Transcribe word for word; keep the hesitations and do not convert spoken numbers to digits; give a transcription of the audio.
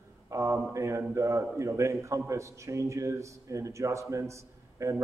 Um, and, uh, you know, they encompass changes and adjustments and